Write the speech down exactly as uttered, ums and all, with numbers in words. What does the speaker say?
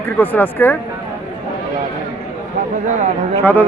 বিক্রি করছেন আজকে? সাত হাজার।